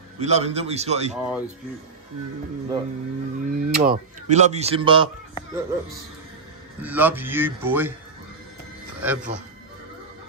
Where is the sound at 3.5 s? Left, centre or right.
Right.